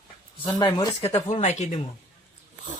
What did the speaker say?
হোসেন ভাই, মরিচ খেতে ফুল নাই, কি দিমু?